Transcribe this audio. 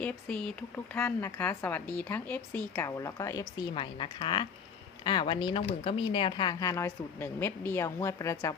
FC ทุกๆท่านนะคะ สวัสดีทั้ง FC เก่าแล้วก็ FC ใหม่นะคะ วันนี้น้องบึงก็มีแนวทางฮานอยสูตร 1 เม็ดเดียว งวดประจำ